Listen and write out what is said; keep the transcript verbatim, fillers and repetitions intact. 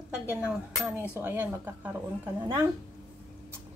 Lagyan ng honey. So, ayan, magkakaroon ka na ng